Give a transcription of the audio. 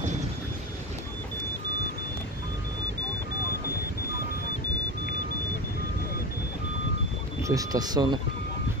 Esta zona.